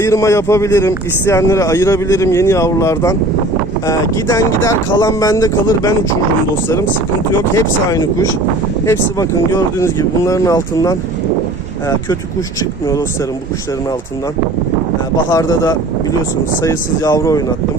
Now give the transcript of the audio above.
Ayırma yapabilirim. İsteyenlere ayırabilirim yeni yavrulardan. Giden gider, kalan bende kalır. Ben uçururum dostlarım. Sıkıntı yok. Hepsi aynı kuş. Hepsi bakın gördüğünüz gibi bunların altından kötü kuş çıkmıyor dostlarım bu kuşların altından. Baharda da biliyorsunuz sayısız yavru oynattım.